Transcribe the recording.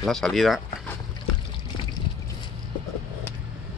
La salida.